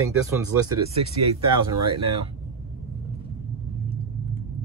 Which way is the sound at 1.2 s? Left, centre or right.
Right.